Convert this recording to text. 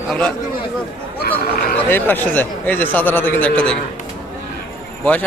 আমরা এই পাশে যাই, এই যে সাদার হাতে কিন্তু একটা দেখি। বয়স।